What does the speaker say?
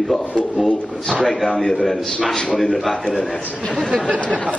Got a football, went straight down the other end and smashed one in the back of the net.